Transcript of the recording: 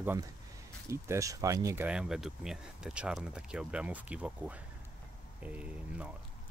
I też fajnie grają według mnie te czarne takie obramówki wokół no,